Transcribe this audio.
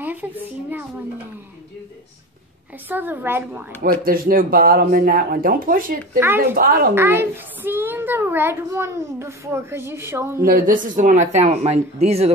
I haven't seen that one yet. I saw the red one. What, there's no bottom in that one. Don't push it. There's no bottom in it. I've seen the red one before because you showed me. No, this is the one I found with my... These are the